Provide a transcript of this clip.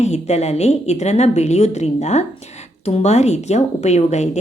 ಹಿತ್ತಲಲ್ಲಿ ಇದನ್ನು ಬೆಳೆಯೋದ್ರಿಂದ ತುಂಬ ರೀತಿಯ ಉಪಯೋಗ ಇದೆ.